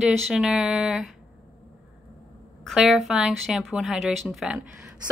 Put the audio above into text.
Conditioner, clarifying shampoo and hydration fan.